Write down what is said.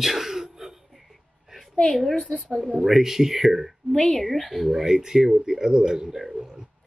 Wait, where's this one go? Right here. Where? Right here with the other legendary one.